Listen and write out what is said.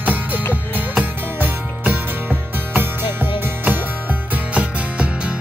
Hey, hey.